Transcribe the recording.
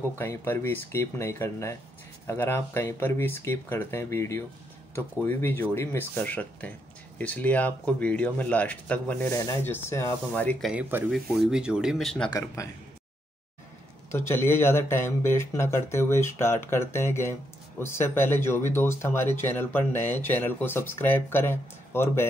को कहीं पर भी स्किप नहीं करना है। अगर आप कहीं पर भी स्किप करते हैं वीडियो तो कोई भी जोड़ी मिस कर सकते हैं, इसलिए आपको वीडियो में लास्ट तक बने रहना है, जिससे आप हमारी कहीं पर भी कोई भी जोड़ी मिस ना कर पाएँ। तो चलिए ज़्यादा टाइम वेस्ट ना करते हुए स्टार्ट करते हैं गेम। उससे पहले जो भी दोस्त हमारे चैनल पर नए हैं, चैनल को सब्सक्राइब करें और बेल।